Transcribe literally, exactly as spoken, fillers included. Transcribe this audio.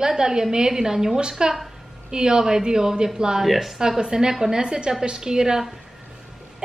Gledali je Medina Njuška i ovaj dio ovdje plavi. Jest. Ako se neko ne sjeća peškira.